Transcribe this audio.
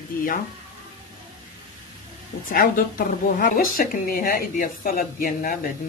وتعاودوا تطربوها. هو الشكل النهائي ديال السلطة ديالنا بعد.